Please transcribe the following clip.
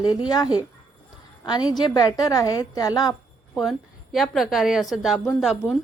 आहे आणि जे बॅटर आहे त्याला आपण या प्रकारे असं दाबून दाबून.